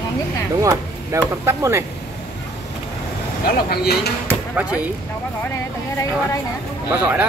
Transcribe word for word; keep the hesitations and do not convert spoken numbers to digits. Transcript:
Ngon nhất nè. Đúng rồi, đều tấm tắp luôn này. Đó là phần gì? Ba chỉ. Đầu ba gọi này, từ đây qua đây nè. Ba giỏi đó.